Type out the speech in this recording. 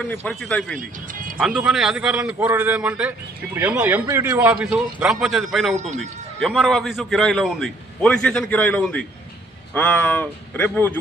పరిస్థితి అయిపోయింది. అందుకని అధికారులను కోరేది ఏమంటే, ఇప్పుడు ఎంపీడీఓ ఆఫీసు గ్రామ పంచాయతీ పైన ఉంటుంది, ఎంఆర్ఓ ఆఫీసు కిరాయిలో ఉంది, పోలీస్ స్టేషన్ కిరాయిలో ఉంది. రేపు.